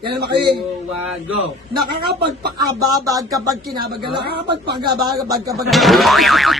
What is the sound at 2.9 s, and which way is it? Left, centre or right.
Speech, centre.